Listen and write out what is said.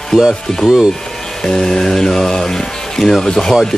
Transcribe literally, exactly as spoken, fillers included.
Left the group, and um, you know, it was a hard